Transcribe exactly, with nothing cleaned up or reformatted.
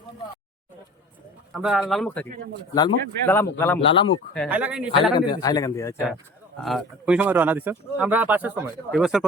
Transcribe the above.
আমরা লালমুখ থাকি। লালমুখ? লালামুখ, লালামুখ। লালামুখ। হ্যাঁ। হাইলাকান্দি, হাইলাকান্দি। আচ্ছা, আহ, কোন সময় রওনা দিছো? আমরা পাঁচটার সময়। এবছর।